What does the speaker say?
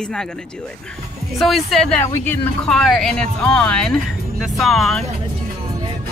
He's not gonna do it. So he said that we get in the car and it's on the song.